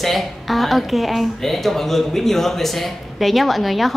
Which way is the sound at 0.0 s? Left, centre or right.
Centre.